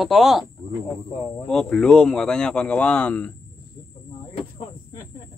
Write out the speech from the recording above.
Toto. Oh, belum katanya kawan-kawan.